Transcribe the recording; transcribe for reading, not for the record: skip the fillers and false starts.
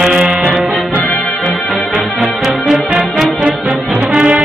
(no speech)